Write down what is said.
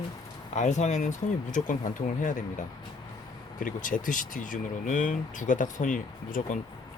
R상에는 선이 무조건 관통을 해야 됩니다. 그리고 Z 시트 기준으로는 두 가닥 선이 무조건.